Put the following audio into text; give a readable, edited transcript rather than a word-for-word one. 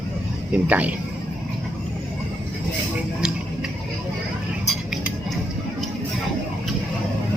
ตีนไก่